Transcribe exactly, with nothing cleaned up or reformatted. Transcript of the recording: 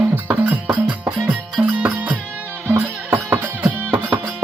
(no speech)